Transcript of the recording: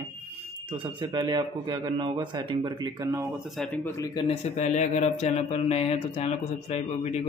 तो सबसे पहले आपको क्या करना होगा, सेटिंग पर क्लिक करना होगा। तो सेटिंग पर क्लिक करने से पहले अगर आप चैनल पर नए हैं तो चैनल को सब्सक्राइब और वीडियो को।